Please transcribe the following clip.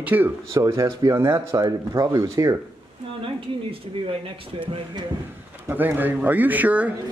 Too, so it has to be on that side. It probably was here. No, 19 used to be right next to it, right here. I think they were. Are you sure?